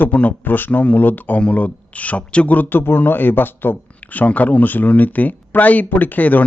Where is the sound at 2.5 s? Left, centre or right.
Left.